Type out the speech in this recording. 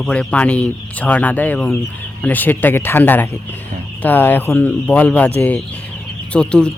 উপরে পানি ঝর্ণা দেয় এবং মানে শেডটাকে ঠান্ডা রাখে। তা এখন বলবা যে।